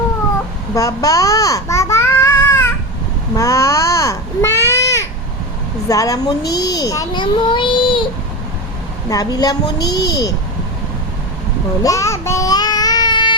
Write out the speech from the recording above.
বাবা। বাবা। মা। মা। জারামণি। জানামুই। নাবিলামণি বলো। বাবা।